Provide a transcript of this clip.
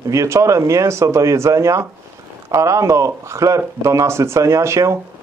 Wieczorem mięso do jedzenia, a rano chleb do nasycenia się.